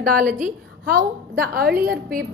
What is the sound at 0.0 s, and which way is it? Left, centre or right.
A woman's voice, right.